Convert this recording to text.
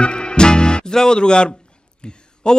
Zdravo, drugar. Ovo